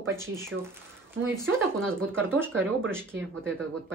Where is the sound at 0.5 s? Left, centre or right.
Right.